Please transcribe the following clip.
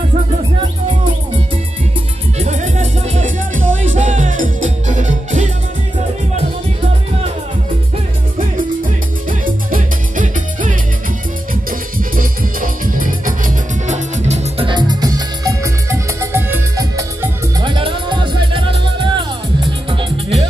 San José Alto. Y la gente de San José Alto dice: y la manito arriba, la manito arriba. Sí, sí, sí, sí, sí, sí, sí. Bailará nomás, bailará nomás.